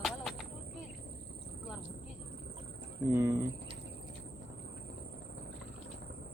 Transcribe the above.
হুম।